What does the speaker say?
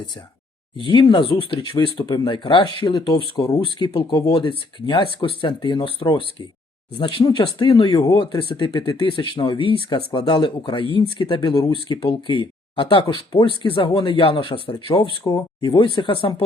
Їм назустріч виступив найкращий литовсько-руський полководець князь Костянтин Острозький. Значну частину його 35-тисячного війська складали українські та білоруські полки, а також польські загони Януша Сверчовського і Войцеха.